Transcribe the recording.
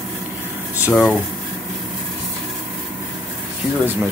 So here is my